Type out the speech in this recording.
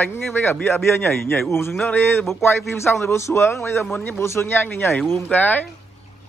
Đánh với cả bia bia nhảy nhảy ùm xuống nước đi, bố quay phim xong rồi bố xuống. Bây giờ muốn bố xuống nhanh thì nhảy ùm cái.